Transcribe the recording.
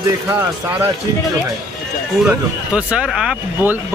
देखा, सारा चीज जो है पूरा जो। तो सर आप